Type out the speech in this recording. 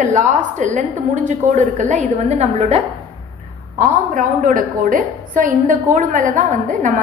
Last length முடிஞ்ச கோடு இருக்குல்ல, இது வந்து நம்மளோட ஆர்ம் ரவுண்டோட கோடு. ஸோ இந்த கோடு மேலே தான் வந்து நம்ம